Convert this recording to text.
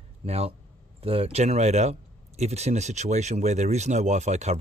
Now, the generator, if it's in a situation where there is no Wi-Fi coverage,